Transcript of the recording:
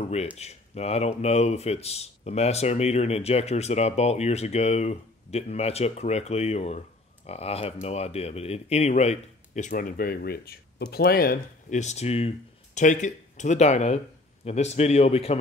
Rich. Now, I don't know if it's the mass air meter and injectors that I bought years ago didn't match up correctly, or I have no idea. But at any rate, it's running very rich. The plan is to take it to the dyno, and this video will be coming.